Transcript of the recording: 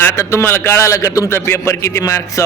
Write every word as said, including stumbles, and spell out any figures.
आता तुम्हाला कळालं का तुमचा पेपर किती मार्क्सचा?